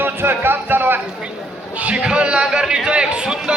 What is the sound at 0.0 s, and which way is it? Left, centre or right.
Speech, right.